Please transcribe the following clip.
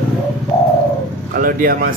Kalau dia masih